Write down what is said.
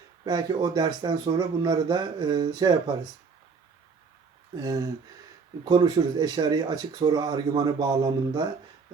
Belki o dersten sonra bunları da şey yaparız. Konuşuruz. Eşari açık soru argümanı bağlamında.